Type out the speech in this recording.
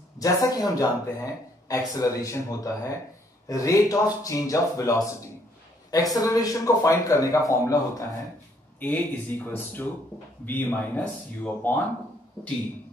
जैसा कि हम जानते हैं, एक्सेलरेशन होता है rate of change of velocity. Acceleration को फाइंड करने का फॉर्मूला होता है a is equals to v minus u upon t।